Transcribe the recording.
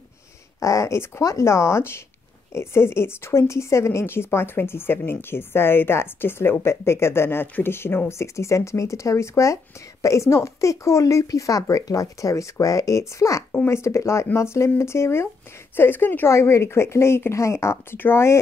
It's quite large. It says it's 27 inches by 27 inches, so that's just a little bit bigger than a traditional 60 centimetre terry square. But it's not thick or loopy fabric like a terry square. It's flat, almost a bit like muslin material. So it's going to dry really quickly. You can hang it up to dry it.